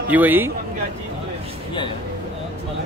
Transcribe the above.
UAE.